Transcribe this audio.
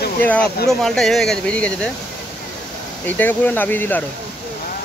এ বাবা, পুরো মালটা এ হয়ে গেছে, বেরিয়ে গেছে। এইটাকে পুরো নামিয়ে দিল আরো।